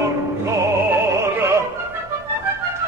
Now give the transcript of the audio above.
Orror.